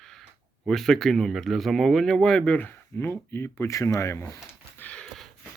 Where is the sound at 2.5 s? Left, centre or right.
Left.